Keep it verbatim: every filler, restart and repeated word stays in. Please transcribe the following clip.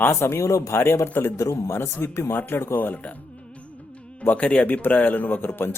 ఆ సమయంలో భార్యాభర్తలిద్దరూ మనసు విప్పి మాట్లాడుకోవాలట. ఒకరి అభిప్రాయాలను ఒకరు పంచు.